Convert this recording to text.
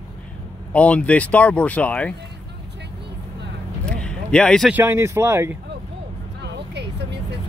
On the starboard side. There is no Chinese flag. Yeah, it's a Chinese flag. Oh, both. Oh, okay. So means it's